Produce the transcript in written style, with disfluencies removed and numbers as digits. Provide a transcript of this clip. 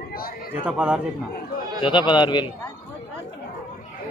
జత 16 చెప్పిన. జత 16,000.